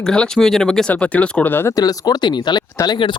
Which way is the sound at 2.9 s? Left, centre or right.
Left.